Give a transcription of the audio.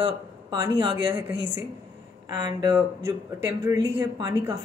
पानी आ गया है कहीं से, एंड जो टेम्परेली है पानी काफ़ी।